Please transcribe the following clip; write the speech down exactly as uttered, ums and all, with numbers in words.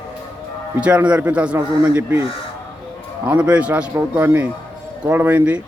విచారణ జరిపించాల్సిన అవసరం ఉందని చెప్పి ఆంధ్రప్రదేశ్ రాష్ట్ర ప్రభుత్వాన్ని కోరడమైంది.